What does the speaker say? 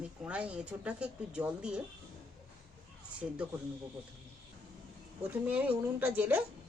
আমি কড়াই এঁচোড়টাকে একটু জল দিয়ে সেদ্ধ করে নেবো। প্রথমে আমি উনুনটা জেলে।